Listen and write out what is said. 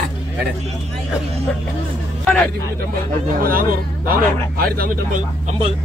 1350, 400, 400, 1450, 50.